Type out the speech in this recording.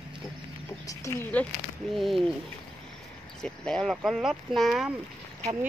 ปลูกทีเลยนี่ เสร็จแล้วเราก็รดน้ำทำ